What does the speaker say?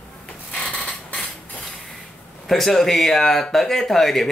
Thực sự thì tới cái thời điểm.